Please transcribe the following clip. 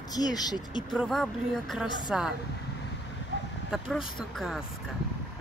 Тішить і приваблює краса. Та просто казка.